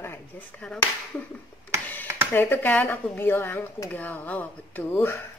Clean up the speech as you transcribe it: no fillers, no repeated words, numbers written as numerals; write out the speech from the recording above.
Aja sekarang. Nah itu kan aku bilang aku galau aku tuh.